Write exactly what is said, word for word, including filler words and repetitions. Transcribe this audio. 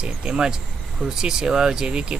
તેમજ કૃષિ સેવાઓ જેવી કે.